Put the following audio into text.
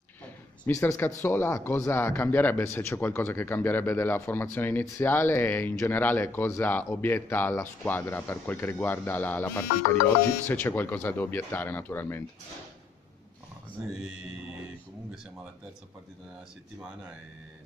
Mister Scazzola, cosa cambierebbe, se c'è qualcosa che cambierebbe della formazione iniziale, e in generale cosa obietta alla squadra per quel che riguarda la partita di oggi, se c'è qualcosa da obiettare naturalmente? Noi comunque siamo alla terza partita della settimana e